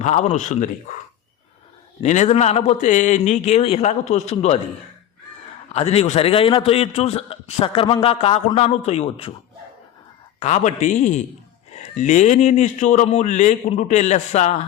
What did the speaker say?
భావన వస్తుంది నీకు. నేను ఏదన్నా అనబోతే నీకే ఎలాగ తోస్తుందో అది నీకు సరిగా అయినా తోయొచ్చు, సక్రమంగా కాకుండాను తోయవచ్చు. కాబట్టి లేని నిష్ఠూరము లేకుండుటే లెస్స.